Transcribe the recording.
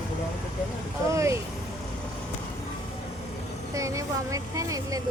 ઓય, તો એને વોમિટ થાય ને એટલે.